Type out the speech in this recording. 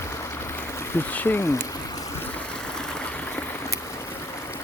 Fishing.